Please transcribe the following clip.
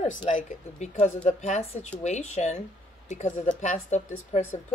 Like, because of the past situation, because of the past stuff this person put.